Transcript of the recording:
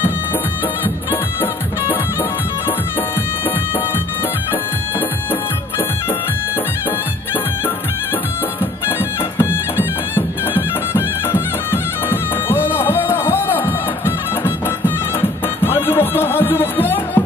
Hola hola hola. Hacı Muhtar, Hacı Muhtar.